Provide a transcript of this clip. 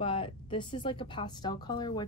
But this is like a pastel color, which